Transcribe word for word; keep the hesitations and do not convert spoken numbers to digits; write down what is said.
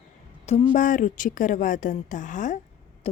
ತುಂಬ ರುಚಿಕರವಾದಂತಹ.